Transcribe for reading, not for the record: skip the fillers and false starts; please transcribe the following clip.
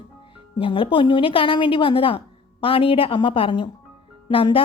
ഞങ്ങൾ പൊന്നൂനെ കാണാൻ വേണ്ടി വന്നതാ, വാണിയുടെ അമ്മ പറഞ്ഞു. നന്ദ.